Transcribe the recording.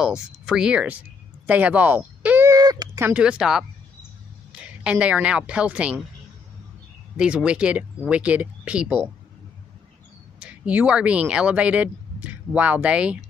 For years. They have all come to a stop, and they are now pelting these wicked, wicked people. You are being elevated while they